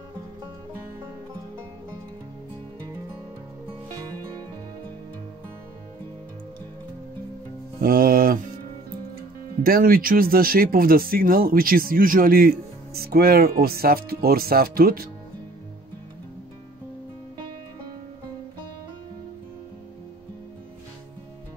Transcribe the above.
Then we choose the shape of the signal, which is usually square or sawtooth.